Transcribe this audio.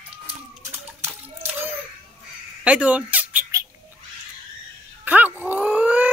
এই তো।